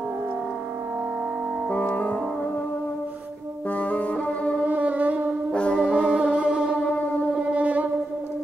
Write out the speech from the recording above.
(no speech)